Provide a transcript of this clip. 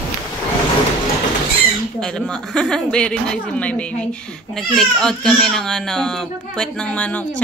Alamak, very noisy my baby. Nag-take out kami ng ano, puwet ng manok.